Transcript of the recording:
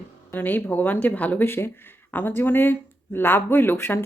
কারণ এই ভগবানকে ভালোবেসে আমার জীবনে লাভ বই লোকসান।